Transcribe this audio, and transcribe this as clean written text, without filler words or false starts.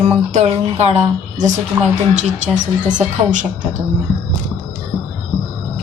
मग तळून काढा, जसं तुम्हाला तुमची इच्छा असेल तसं खाऊ शकता तुम्ही.